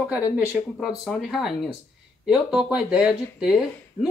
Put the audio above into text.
Tô querendo mexer com produção de rainhas. Eu tô com a ideia de ter, no